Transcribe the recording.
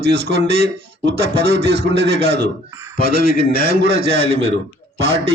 తీసుకోండి. ఉత్త పదవి తీసుకుంటేదే కాదు, పదవికి న్యాయం కూడా చేయాలి మీరు. పార్టీ.